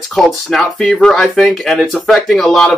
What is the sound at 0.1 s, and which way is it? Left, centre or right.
Speech, centre.